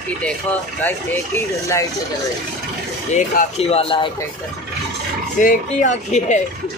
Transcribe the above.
कि देखो गाइस एक ही लाइट है, एक आँखी वाला है ट्रैक्टर, एक ही आँखी है।